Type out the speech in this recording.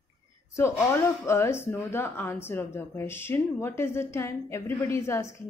So all of us know the answer of the question. What is the time? Everybody is asking.